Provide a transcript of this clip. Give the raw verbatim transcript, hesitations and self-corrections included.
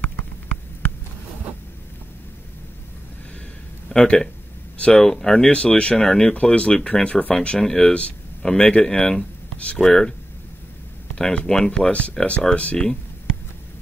Okay, so our new solution, our new closed loop transfer function is omega n squared times one plus S R C.